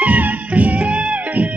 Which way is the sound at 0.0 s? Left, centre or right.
Right.